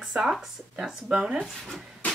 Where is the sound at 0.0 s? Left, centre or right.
Centre.